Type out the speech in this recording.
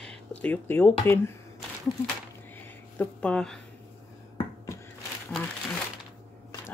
Tuyok-tuyukin. Ito pa.